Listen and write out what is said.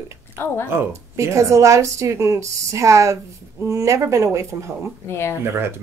Oh, wow. Oh, because a lot of students have never been away from home. Yeah. Never had to